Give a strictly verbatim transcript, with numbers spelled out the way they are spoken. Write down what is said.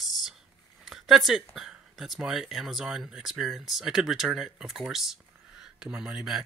That's it. That's my Amazon experience. I could return it, of course. Get my money back.